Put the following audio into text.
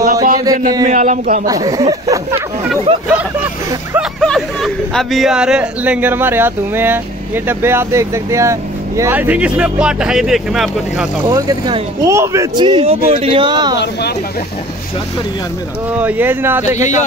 जन्नत में आला मुकाम। अभी यार लंगर हमारे हाथों में है, ये डब्बे आप देख सकते हैं। ये I think इसमें पट है, ये देखे मैं आपको दिखाता हूँ, खोल के दिखाएं। ओ बेची ओ बोटियां। तो ये जनाब देखे।